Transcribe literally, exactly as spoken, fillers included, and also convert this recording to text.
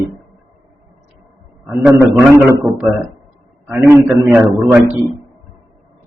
அந்தந்த குணங்களுக்கொப்ப அணுவின் தன்மையாக உருவாக்கி.